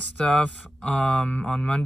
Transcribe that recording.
Stuff on Monday.